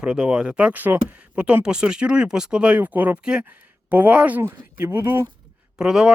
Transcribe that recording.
продавати. Так що потім посортирую, поскладаю в коробки, поважу і буду продавати.